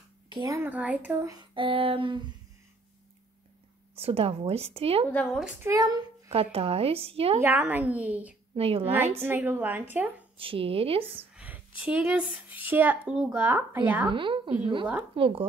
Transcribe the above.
Gern reite. С удовольствием. С удовольствием. Катаюсь я. Я на ней. На Юланте. На Юланте. Через. Через все луга, поля и луга. Луга.